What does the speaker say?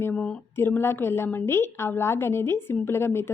మేము తిరుమలకి వెళ్ళామండి. ఆ వ్లాగ్ అనేది సింపుల్గా మీతో.